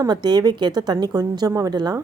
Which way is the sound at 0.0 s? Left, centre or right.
Centre.